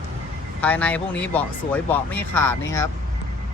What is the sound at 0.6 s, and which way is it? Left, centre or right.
Speech, centre.